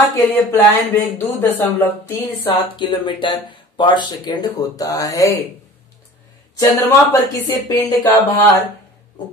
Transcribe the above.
के लिए पलायन वेग 2.37 किलोमीटर पर सेकेंड होता है। चंद्रमा पर किसी पिंड का भार।